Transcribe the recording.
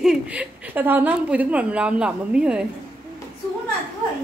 Ta thau nam pui tu ram ram lam mami hei.